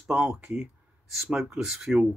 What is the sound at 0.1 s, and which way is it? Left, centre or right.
Speech, centre.